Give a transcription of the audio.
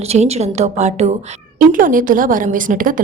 చేయించడంతో పాటు ఇంట్లోనే తులాభారం వేసినట్టుగా.